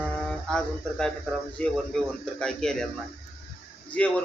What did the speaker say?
अजून तर काय मित्रांनो जेवण बिवण तर काय केलेलं नाही. जेवण.